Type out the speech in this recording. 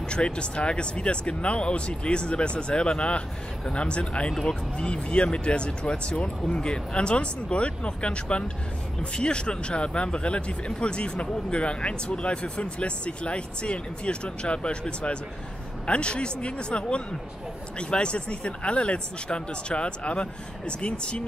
Trade des Tages. Wie das genau aussieht, lesen Sie besser selber nach. Dann haben Sie einen Eindruck, wie wir mit der Situation umgehen. Ansonsten Gold noch ganz spannend. Im 4-Stunden-Chart waren wir relativ impulsiv nach oben gegangen. 1, 2, 3, 4, 5 lässt sich leicht zählen, im 4-Stunden-Chart beispielsweise. Anschließend ging es nach unten. Ich weiß jetzt nicht den allerletzten Stand des Charts, aber es ging ziemlich